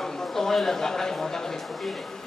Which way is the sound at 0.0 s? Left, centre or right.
Centre.